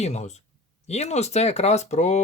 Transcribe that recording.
Інгус. Інгус — це якраз про.